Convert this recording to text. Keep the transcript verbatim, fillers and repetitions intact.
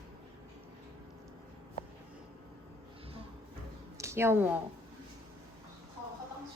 귀여워.